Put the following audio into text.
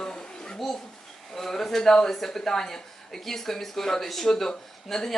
Розглядалося питання Київської міської ради щодо надання.